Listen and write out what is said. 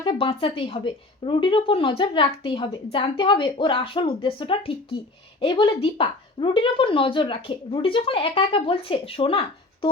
বাঁচাতেই হবে, রুডির ওপর নজর রাখতেই হবে, জানতে হবে ওর আসল উদ্দেশ্যটা ঠিক কী। এই বলে দীপা রুডির ওপর নজর রাখে। রুডি যখন একা একা বলছে, সোনা।